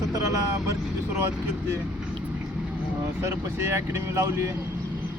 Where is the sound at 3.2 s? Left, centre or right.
Right.